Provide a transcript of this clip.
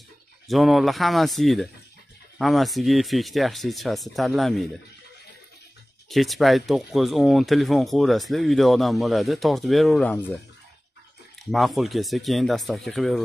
Jonivorlar hammasi yeydi. Hammasiga effekti yaxshi, hech qaysi tanlamaydi. Kech payt 9, 10 telefon qilaverasizlar, uyda odam bo'ladi, tortib beraveramiz. Ma'qul kelsa keyin dastavka qilib beraveramiz.